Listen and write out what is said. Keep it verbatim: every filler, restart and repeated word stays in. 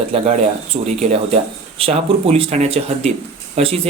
गाड्या चोरी केल्या होत्या. शहापूर पोलीस ठाण्याच्या हद्दीत अशीच.